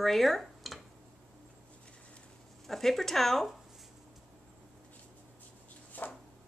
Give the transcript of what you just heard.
Brayer, a paper towel,